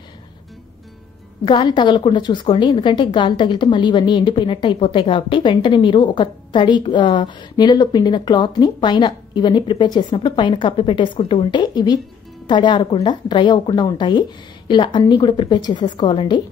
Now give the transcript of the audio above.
గాలి తగలకుండా చూసుకోండి, ఎందుకంటే గాలి తగిలితే మళ్ళీ ఇవన్నీ ఎండిపోయినట్టు అయిపోతాయి. కాబట్టి వెంటనే మీరు ఒక తడి నీళ్ళలో పిండిన క్లాత్ని పైన ఇవన్నీ ప్రిపేర్ చేసినప్పుడు పైన కప్పి పెట్టేసుకుంటూ ఉంటే ఇవి తడి ఆరకుండా డ్రై అవ్వకుండా ఉంటాయి. ఇలా అన్నీ కూడా ప్రిపేర్ చేసేసుకోవాలండి.